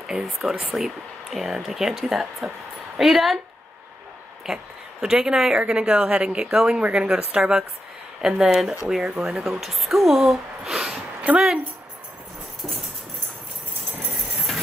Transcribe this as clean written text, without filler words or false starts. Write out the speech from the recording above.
Is go to sleep, and I can't do that. So, are you done? Okay. So Jake and I are gonna go ahead and get going. We're gonna go to Starbucks, and then we are going to go to school. Come on.